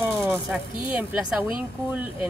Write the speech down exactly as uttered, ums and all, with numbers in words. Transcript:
Estamos aquí en Plaza Huincul, en